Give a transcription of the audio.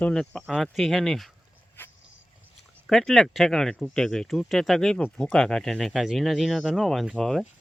ને આથી હે ને કેટલેક ઠેકાણે તૂટે ગઈ, તૂટે તો ગઈ પણ ભૂકા કાઢે નાખ્યા. ઝીણા ઝીણા તો ન વાંધો આવે.